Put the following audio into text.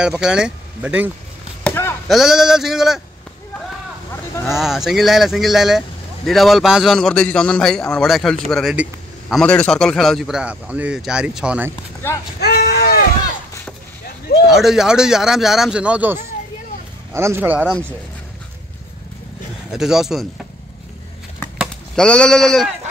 ପକେଇଲାଣି batting. ଚାଲ ଚାଲ ଚାଲ, ସିଙ୍ଗଲ ଗଲେ। ହଁ, ସିଙ୍ଗଲ ଧାଇଲେ, ସିଙ୍ଗଲ ଧାଇଲେ। 2ଟା ବଲ୍ 5 ରନ୍ କରିଦେଇଛି ଚନ୍ଦନ ଭାଇ ଆମର। ବଢ଼ିଆ ଖେଳୁଛି ପୁରା ରେଡ଼ି। ଆମର ତ ଏଠି ସର୍କଲ ଖେଳା ହେଉଛି ପୁରା, ଓନ୍ଲି 4, 6 ନାହିଁ। ଆଉଟ୍ ହେଇଯିବ, ଆଉଟ୍ ହେଇଯିବ, ଆରାମସେ, ଆରାମସେ, ନ ଜୋସ୍, ଆରାମସେ ଖେଳ, ଆରାମସେ, ଏତେ ଜୋସ୍ ହୁଅନି। ଚାଲ ଚାଲ ଚାଲ ଚାଲ।